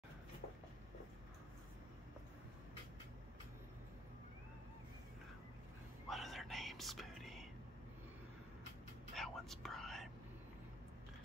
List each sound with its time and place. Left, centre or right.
6.0 s whispering: centre
9.1 s whispering: centre